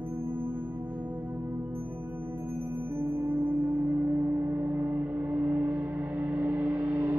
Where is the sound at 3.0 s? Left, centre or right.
Right.